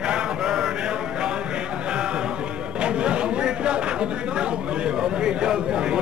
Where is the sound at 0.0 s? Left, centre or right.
Right.